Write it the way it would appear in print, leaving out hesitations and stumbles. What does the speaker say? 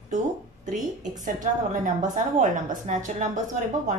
2, 3 etcetera എന്ന് പറഞ്ഞ നമ്പേഴ്സാണ് whole numbers. Natural numbers എന്ന് പറയുമ്പോൾ 1.